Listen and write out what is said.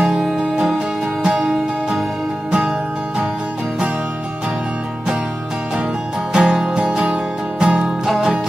I